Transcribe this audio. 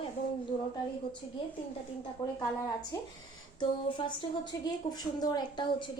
এবং দুটোটারই হচ্ছে গিয়ে তিনটা তিনটা করে কালার আছে। তো ফার্স্টে হচ্ছে গিয়ে খুব সুন্দর একটা হচ্ছে।